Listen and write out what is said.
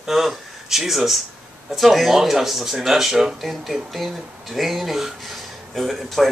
Oh, Jesus. That's been a long time since I've seen that show. It played.